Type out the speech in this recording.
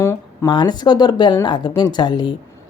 మానసిక దౌర్బల్యాలను అధిగమించాలి.